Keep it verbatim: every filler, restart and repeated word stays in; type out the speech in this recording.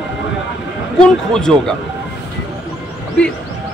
कौन खुश होगा? अभी।